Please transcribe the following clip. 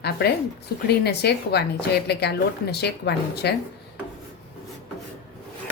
આપણે સુખડીને શેકવાની છે, એટલે કે આ લોટને શેકવાનો છે.